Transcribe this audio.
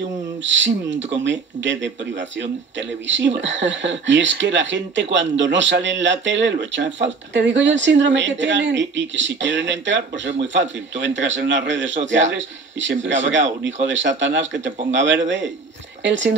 Un síndrome de deprivación televisiva. Y es que la gente cuando no sale en la tele lo echa en falta. Te digo yo el síndrome que tienen. Y que si quieren entrar, pues es muy fácil. Tú entras en las redes sociales y siempre habrá un hijo de Satanás que te ponga verde. El síndrome.